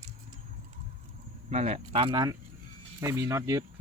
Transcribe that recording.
นั่นแหละ ตามนั้น ไม่มีน็อตยึด